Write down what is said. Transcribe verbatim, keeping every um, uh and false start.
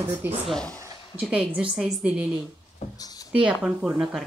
सदोतीसवर जी काही एक्झरसाईज दिलेली ते आपण पूर्ण करणार.